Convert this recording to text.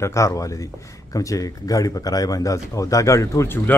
کار والے دي کوم چې ګاډي په کرایه باندې، او دا ګاډي ټول چې ولاړ.